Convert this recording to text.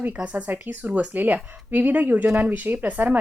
विकासासाठी सुरू असलेल्या विविध योजनांविषयी प्रसार.